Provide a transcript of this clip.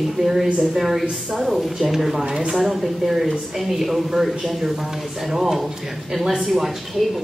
There is a very subtle gender bias. I don't think there is any overt gender bias at all, unless you watch cable.